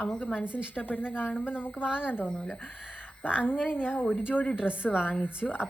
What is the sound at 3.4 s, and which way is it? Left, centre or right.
A woman's voice, left.